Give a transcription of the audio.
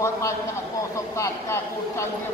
ថ្វាយអ្នកអកសុខសាន្តការកូនចៅ។